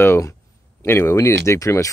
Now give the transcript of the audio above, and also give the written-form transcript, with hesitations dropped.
So anyway, we need to dig pretty much.